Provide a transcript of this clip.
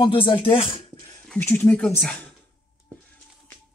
Deux haltères, puis tu te mets comme ça.